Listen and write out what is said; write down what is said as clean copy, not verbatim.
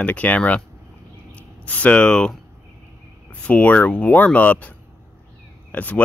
The camera. So for warm up, as well.